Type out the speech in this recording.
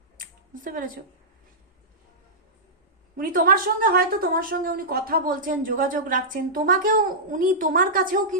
বুঝতে পেরেছো? উনি তোমার সঙ্গে হয়তো তোমার সঙ্গে উনি কথা বলছেন, যোগাযোগ রাখছেন, তোমাকেও উনি তোমার কাছেও।